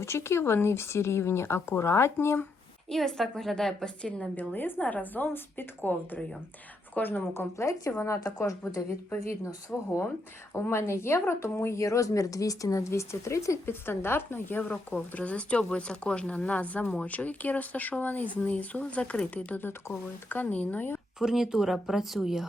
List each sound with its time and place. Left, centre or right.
0.0 s speech: left
2.9 s speech: centre
4.4 s a woman's voice: left
4.8 s a woman's voice: left
7.6 s speech: left
9.7 s speech: centre
10.7 s speech: left
11.8 s speech: left
13.7 s a woman's voice: left
15.1 s speech: left
21.2 s speech: centre